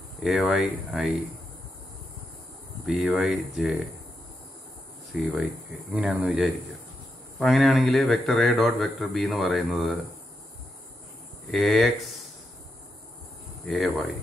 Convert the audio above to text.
A y I, B y j, C y k ഇങ്ങനെയാണെന്ന് വിചാരിക്കുക. അപ്പോൾ അങ്ങനെയാണെങ്കിൽ vector A dot vector B എന്ന് പറയുന്നത് A X A Y.